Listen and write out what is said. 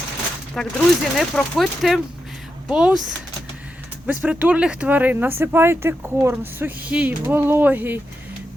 Так, друзі, не проходьте повз безпритульних тварин. Насипайте корм, сухий, вологий.